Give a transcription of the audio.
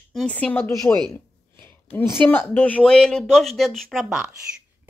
Em cima do joelho. Em cima do joelho, dois dedos para baixo.